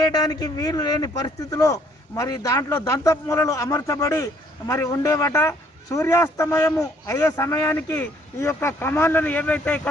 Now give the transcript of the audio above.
చేయడానికి వీలు లేని పరిస్థితిలో మరి దాంట్లో దంతపు మూలలు అమర్చబడి మరి ఉండేవట. సూర్యాస్తమయము అయ్యే సమయానికి ఈ యొక్క కమాన్లను ఏవైతే ఇక్కడ